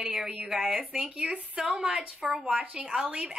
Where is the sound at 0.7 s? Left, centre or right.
Right.